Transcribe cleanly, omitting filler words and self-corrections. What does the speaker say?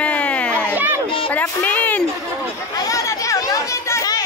Padaplin.